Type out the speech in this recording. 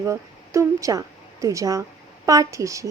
तुमच्या, तुझ्या पाठीशी.